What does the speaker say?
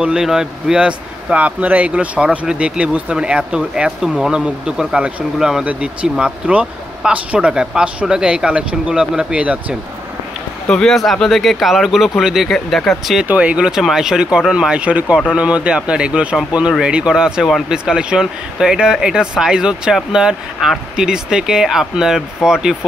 বললেই নয় ভিউয়ার্স। তো আপনারা এগুলো সরাসরি দেখলে বুঝতে পারবেন এত এত মনোমুগ্ধকর কালেকশনগুলো আমাদের দিচ্ছি মাত্র 500 টাকায়। 500 টাকায় এই কালেকশনগুলো আপনারা পেয়ে যাচ্ছেন। তো ভিউয়ার্স, আপনাদেরকে কালারগুলো খুলে দেখাচ্ছি। তো এইগুলো হচ্ছে মাইশরি কটন। মাইশরি কটনের মধ্যে আপনার এগুলো সম্পূর্ণ রেডি করা আছে one piece collection. তো এটা সাইজ হচ্ছে আপনার 38 থেকে আপনার 44।